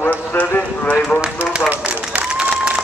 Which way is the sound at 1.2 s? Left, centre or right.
Right.